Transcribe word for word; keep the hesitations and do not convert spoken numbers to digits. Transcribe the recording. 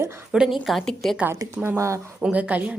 உடனே கார்த்திக்ட்ட, கார்த்திக் மாமா, உங்கள் கல்யாணம்.